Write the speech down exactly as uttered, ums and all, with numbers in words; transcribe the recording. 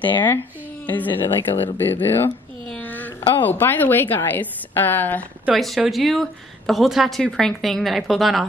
There? Yeah. Is it like a little boo-boo? Yeah. Oh, by the way, guys, uh, so I showed you the whole tattoo prank thing that I pulled on